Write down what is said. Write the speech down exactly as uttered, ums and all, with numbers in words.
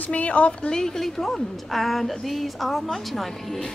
Me of Legally Blonde, and these are ninety-nine p each.